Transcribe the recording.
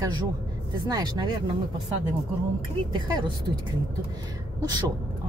Кажу, ти знаєш, навірно, ми посадимо кругом квіти, хай ростуть квіти. Ну що,